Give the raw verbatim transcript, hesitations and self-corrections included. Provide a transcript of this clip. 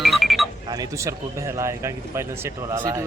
आणि तुषार खूप भ्यायला आहे, कारण की ते पहिलं सेटवर आला आहे.